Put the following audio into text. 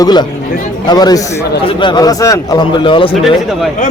এগুলা আবার আলহামদুলিল্লাহ ভালো আছেন ভাই?